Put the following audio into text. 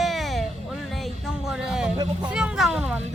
원래 있던 거를 수영장으로 만들.